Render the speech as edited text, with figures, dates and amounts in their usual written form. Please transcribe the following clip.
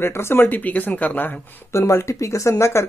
से मल्टीप्लीकेशन करना है। तो मल्टीप्लीकेशन न कर।